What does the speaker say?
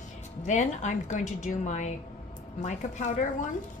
Then I'm going to do my mica powder one.